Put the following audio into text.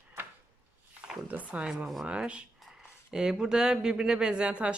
Burada sayma var. Burada birbirine benzeyen taş.